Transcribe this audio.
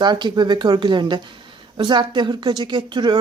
Erkek bebek örgülerinde. Özellikle hırka ceket türü.